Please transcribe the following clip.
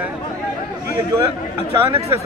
कि ये जो है अचानक से।